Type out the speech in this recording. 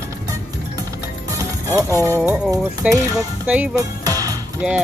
Uh-oh, uh-oh. Save us, save us. Yeah.